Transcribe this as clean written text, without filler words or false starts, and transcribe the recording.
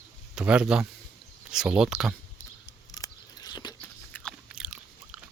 Тверда, солодка.